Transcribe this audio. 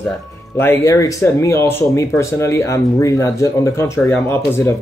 That. Like Eric said, me personally, I'm really not, on the contrary, I'm opposite of.